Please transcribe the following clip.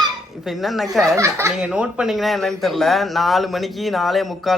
இப்போ என்னன்னாக்கா, நீங்கள் நோட் பண்ணீங்கன்னா என்னன்னு தெரில, 4 மணிக்கு 4:45.